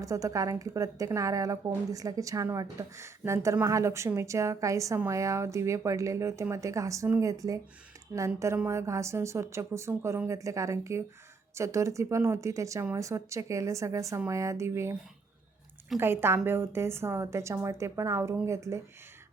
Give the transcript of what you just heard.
होतं, कारण की प्रत्येक नारळाला कोंब दिसला की छान वाटतं. नंतर महालक्ष्मीच्या काही समया दिवे पडलेले होते, मग ते घासून घेतले. नंतर मग घासून स्वच्छ पुसून करून घेतले, कारण की चतुर्थी पण होती, त्याच्यामुळे स्वच्छ केले सगळ्या समया, दिवे, काही तांबे होते त्याच्यामुळे ते पण आवरून घेतले.